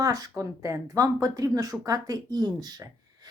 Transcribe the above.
Ваш контент, вам потрібно шукати інше.